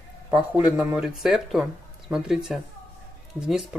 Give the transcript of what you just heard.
По Хулиному рецепту. Смотрите, Денис.